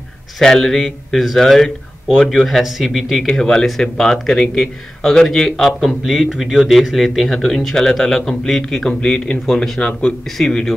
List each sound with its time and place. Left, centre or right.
0.4 s a man's voice: centre
10.2 s a man's voice: centre